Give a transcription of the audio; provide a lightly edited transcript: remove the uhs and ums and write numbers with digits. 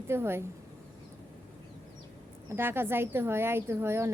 হয়, ঢাকা যাইতে হয়, আইতে হয়।